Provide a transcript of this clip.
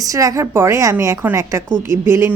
রাখার পরে আমি এখন একটা কুকি বেলে।